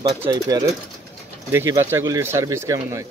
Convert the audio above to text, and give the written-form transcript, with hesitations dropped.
বাচ্চা এই পেয়ারের, দেখি বাচ্চাগুলির সার্ভিস কেমন হয়।